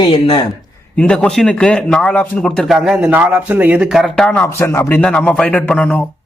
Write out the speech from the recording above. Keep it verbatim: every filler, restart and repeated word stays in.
என்ன? இந்த கொஸ்டினுக்கு நாலு ஆப்ஷன் கொடுத்துருக்காங்க. இந்த நாலு ஆப்ஷன்ல எது கரெக்டான ஆப்ஷன் அப்படின்னு தான் நம்ம ஃபைண்ட் அவுட் பண்ணணும்.